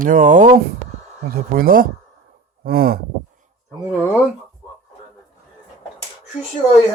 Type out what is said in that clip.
안녕. 잘 보이나? 어. 오늘은 QCY.